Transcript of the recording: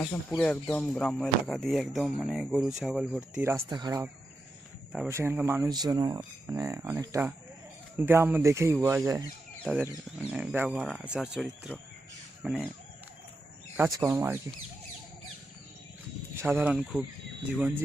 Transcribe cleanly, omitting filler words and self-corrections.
আসলাম পুরো একদম গ্রাম্য এলাকা দিয়ে, একদম মানে গরু ছাগল ভর্তি, রাস্তা খারাপ। তারপর সেখানকার মানুষজনও মানে অনেকটা গ্রাম দেখেই বোঝা যায় তাদের মানে ব্যবহার, আচার, চরিত্র, মানে কাজকর্ম আর কি, সাধারণ খুব জীবন।